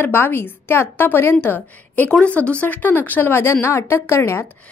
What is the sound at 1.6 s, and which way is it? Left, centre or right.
A woman's voice, left.